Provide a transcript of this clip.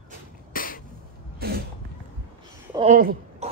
Oh.